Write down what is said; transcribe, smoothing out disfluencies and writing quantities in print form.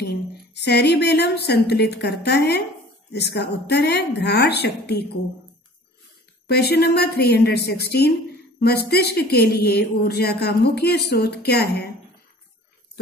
Cerebellum संतुलित करता है। इसका उत्तर है घ्राण शक्ति को। क्वेश्चन नंबर 316, मस्तिष्क के लिए ऊर्जा का मुख्य स्रोत क्या है?